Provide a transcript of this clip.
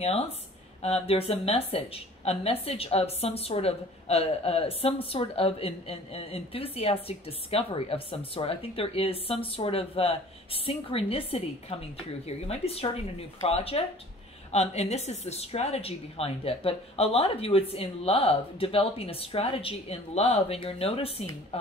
Else? There's a message of some sort of enthusiastic discovery of some sort. I think there is some sort of synchronicity coming through here. You might be starting a new project, and this is the strategy behind it. But a lot of you, it's in love, developing a strategy in love, and you're noticing